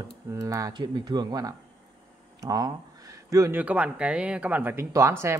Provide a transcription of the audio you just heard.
Là chuyện bình thường các bạn ạ. Đó. Ví dụ như các bạn phải tính toán xem.